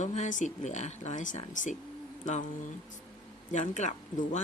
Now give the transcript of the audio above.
-50 เหลือ 130 ลอง ย้อนกลับดูว่า